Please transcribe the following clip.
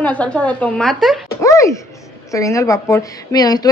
Una salsa de tomate. ¡Uy! Se viene el vapor. Miren, estuve